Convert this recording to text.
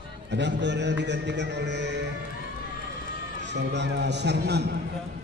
Adam Torea digantikan oleh Saudara Sarman.